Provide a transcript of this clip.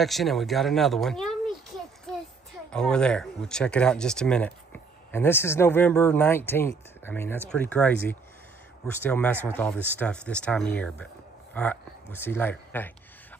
And we got another one over there. We'll check it out in just a minute. And this is November 19th. I mean, that's pretty crazy. We're still messing with all this stuff this time of year, but all right, we'll see you later. Hey.